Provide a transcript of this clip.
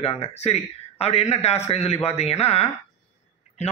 சரி, அப்படி என்ன டாஸ்க்னு சொல்லி பார்த்தீங்கன்னா,